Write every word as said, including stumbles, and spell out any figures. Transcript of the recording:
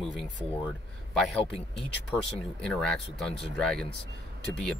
Moving forward by helping each person who interacts with Dungeons and Dragons to be a